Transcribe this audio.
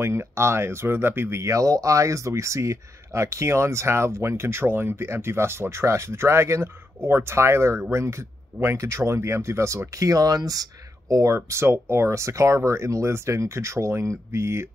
Eyes, whether that be the yellow eyes that we see Keons have when controlling the empty vessel of Trash the Dragon, or Tyler when controlling the empty vessel of Keons, or Carver in Lisden controlling the